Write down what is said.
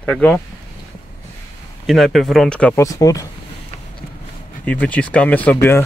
Tego. I najpierw rączka pod spód. I wyciskamy sobie.